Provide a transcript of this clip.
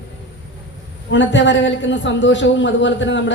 ഓണത്തെ വരവേൽക്കുന്ന സന്തോഷവും അതുപോലെ തന്നെ നമ്മുടെ.